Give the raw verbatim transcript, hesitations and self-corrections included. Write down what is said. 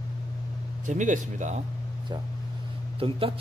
재미가 있습니다. 자, 등딱지.